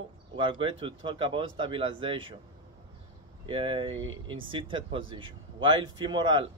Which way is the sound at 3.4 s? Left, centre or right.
Right.